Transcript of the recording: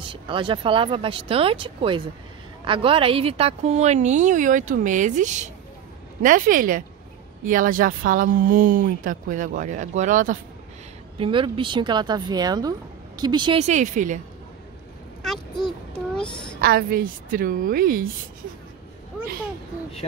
Ela já falava bastante coisa. Agora a Ivy tá com 1 aninho e 8 meses, né, filha? E ela já fala muita coisa agora. Agora ela tá... Primeiro bichinho que ela tá vendo. Que bichinho é esse aí, filha? Avestruz. Avestruz?